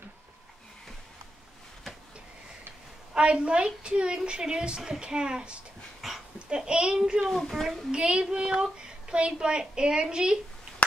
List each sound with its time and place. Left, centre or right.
3.2 s a woman's voice: right
5.9 s dog: centre
6.5 s a woman's voice: centre
7.2 s speech: centre
7.9 s a woman's voice: centre